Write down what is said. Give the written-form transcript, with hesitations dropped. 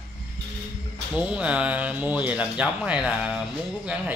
Muốn mua về làm giống hay là muốn rút ngắn thời.